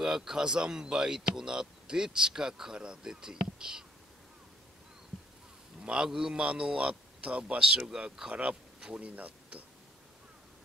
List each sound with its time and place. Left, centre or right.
0.0 s speech: centre
5.8 s a sound: centre
6.0 s a man's voice: centre